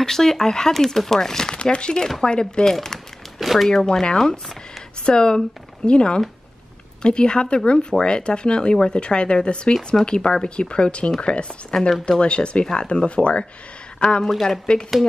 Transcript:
Actually, I've had these before. You actually get quite a bit for your 1 ounce. So, you know, if you have the room for it, definitely worth a try. They're the Sweet Smoky Barbecue Protein Crisps, and they're delicious. We've had them before. We got a big thing